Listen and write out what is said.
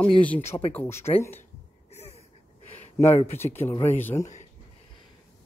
I'm using tropical strength, no particular reason.